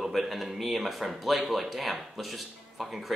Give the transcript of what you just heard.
Little bit, and then me and my friend Blake were like, damn, let's just fucking create.